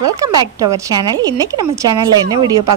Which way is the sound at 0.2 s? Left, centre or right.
Centre.